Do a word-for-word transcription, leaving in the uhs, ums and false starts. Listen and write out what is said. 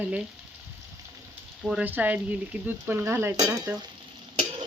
राहिले. पोरं शाळेत गेली की दूध पण घालायचं राहतं.